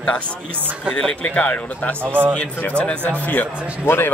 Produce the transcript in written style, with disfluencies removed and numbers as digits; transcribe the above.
Das ist Pedelec legal oder das ist EN 15194. Whatever.